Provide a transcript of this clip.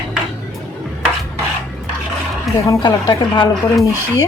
দেখুন কালারটাকে ভালো করে মিশিয়ে।